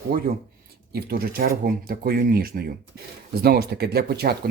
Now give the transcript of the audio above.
І в ту же чергу такою ніжною. Знову ж таки, для початку.